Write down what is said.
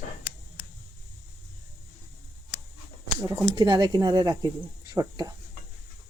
এরকম কিনারে কিনারে রাখি দিই সরটা।